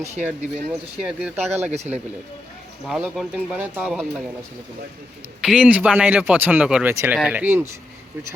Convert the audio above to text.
Share দিবেন, মধ্যে share দিলে টাকা লাগে ছেলে পেলে। ভালো কন্টেন্ট বানায় তাও ভালো লাগে না ছেলে পেলে। ক্রিঞ্জ বানাইলে পছন্দ করবে ছেলে পেলে। হ্যাঁ, ক্রিঞ্জ।